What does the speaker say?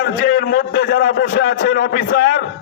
রাজ্যের মধ্যে যারা বসে আছেন অফিসার।